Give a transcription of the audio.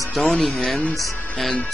Stonyhenge and